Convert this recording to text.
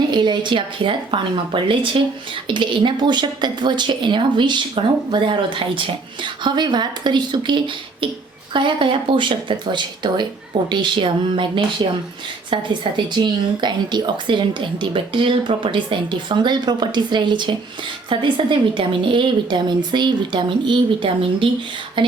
એલાયચી આખી રાત પાણીમાં પલળે છે એટલે એના પોષક તત્વ છે એમાં 20 ગણો વધારો થાય છે. હવે વાત કરીશું કે એ કયા કયા પોષક તત્વો છે, તો એ પોટેશિયમ, મેગ્નેશિયમ, સાથે સાથે zinc, antioxidant, antibacterial properties, antifungal properties રહેલી છે. સાથે સાથે vitamin A, vitamin C, vitamin E, vitamin D અને